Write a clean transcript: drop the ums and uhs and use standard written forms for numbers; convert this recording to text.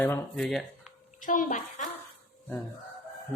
บ้างเยอะแยะ ช่องบัตรครับ อ่า